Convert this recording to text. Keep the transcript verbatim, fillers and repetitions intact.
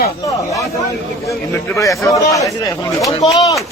Inventory পরে।